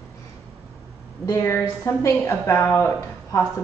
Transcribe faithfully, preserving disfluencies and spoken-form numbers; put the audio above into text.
There's something about possibly.